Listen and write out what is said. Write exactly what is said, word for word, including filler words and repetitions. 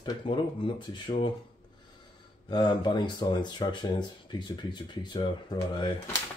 Spec model, I'm not too sure. Um, Bunnings style instructions, picture, picture, picture, righto.